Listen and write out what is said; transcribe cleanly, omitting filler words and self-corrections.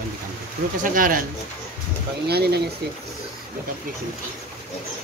Pero kasagaran, pag ingani ng stitch, B-complex.